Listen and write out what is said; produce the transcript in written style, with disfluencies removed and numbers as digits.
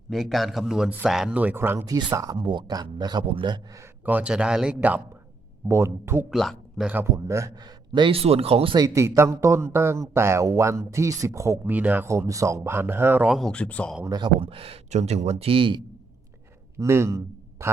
ในการคำนวณแสนหน่วยครั้งที่ 3 บวกกันนะครับผมนะก็จะได้เลขดับบนทุกหลักนะครับผมนะในส่วนของสถิติตั้งต้นตั้งแต่วันที่ 16 มีนาคม 2562 นะครับผมจนถึงวันที่ 1